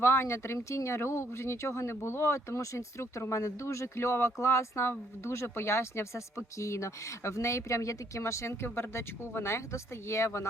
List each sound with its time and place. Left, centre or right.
0.0 s speech: left